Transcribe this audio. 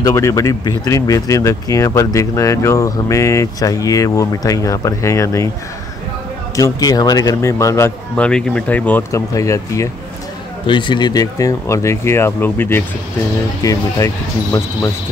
तो बड़ी बड़ी बेहतरीन बेहतरीन रखी हैं, पर देखना है जो हमें चाहिए वो मिठाई यहाँ पर है या नहीं, क्योंकि हमारे घर में मावे की मिठाई बहुत कम खाई जाती है, तो इसीलिए देखते हैं। और देखिए आप लोग भी देख सकते हैं कि मिठाई कितनी मस्त मस्त।